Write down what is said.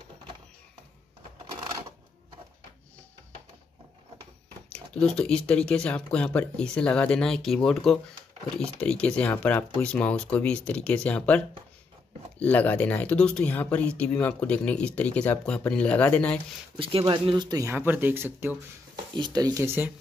तो दोस्तों इस तरीके से आपको यहाँ पर इसे लगा देना है कीबोर्ड को, और इस तरीके से यहाँ पर आपको इस माउस को भी इस तरीके से यहाँ पर लगा देना है। तो दोस्तों यहाँ पर इस टीवी में आपको देखने इस तरीके से आपको यहाँ पर लगा देना है। उसके बाद में दोस्तों यहाँ पर देख सकते हो इस तरीके से।